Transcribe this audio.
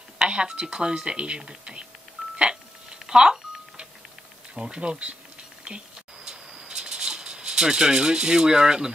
I have to close the Asian buffet. Okay, Paul? Okie dokes. Okay. Okay, here we are at the